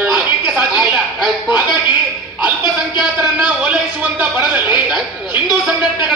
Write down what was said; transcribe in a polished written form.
ಆಗ್ಲಿಕ್ಕೆ ಸಾಧ್ಯ ಇಲ್ಲ. ಹಾಗಾಗಿ ಅಲ್ಪಸಂಖ್ಯಾತರನ್ನ ಓಲೈಸುವಂತ ಭರದಲ್ಲಿ ಹಿಂದೂ ಸಂಘಟನೆಗಳ.